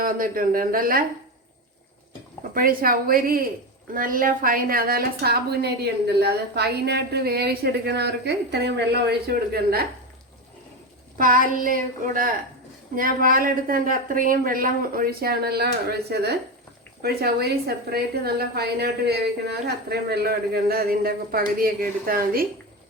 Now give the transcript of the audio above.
വന്നിട്ടുണ്ട് ഉണ്ടല്ലേ. അപ്പോഴ് ചവ്വരി നല്ല ഫൈൻ, അതല്ല സാബുനരി ഉണ്ടല്ലോ, അത് ഫൈനായിട്ട് വേവിച്ചെടുക്കണവർക്ക് ഇത്രയും വെള്ളം ഒഴിച്ചു കൊടുക്കണ്ട. പാലില് കൂടെ ഞാൻ പാലെടുത്തതിന്റെ അത്രയും വെള്ളം ഒഴിച്ചാണല്ലോ ഒഴിച്ചത്. അപ്പോൾ ചവ്വരി സെപ്പറേറ്റ് നല്ല ഫൈനായിട്ട് വേവിക്കണവർ അത്രയും വെള്ളം എടുക്കണ്ട, അതിന്റെ പകുതിയൊക്കെ എടുത്താൽ മതി.